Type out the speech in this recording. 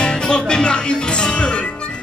Laot mich mer in the spirit.